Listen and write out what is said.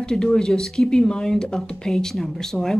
To do is just keep in mind of the page number. So I